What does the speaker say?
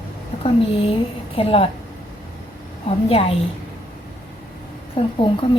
แล้วก็มีแครอท หอมใหญ่ เครื่องปรุงก็มี